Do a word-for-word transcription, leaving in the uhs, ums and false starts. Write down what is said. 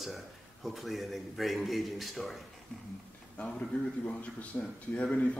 Uh, hopefully a very engaging story. Mm-hmm. I would agree with you one hundred percent. Do you have any